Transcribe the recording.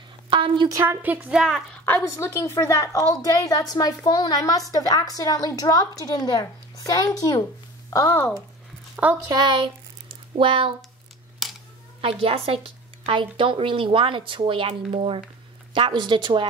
You can't pick that. I was looking for that all day. That's my phone. I must have accidentally dropped it in there. Thank you. Oh, okay. Well, I guess I don't really want a toy anymore. That was the toy.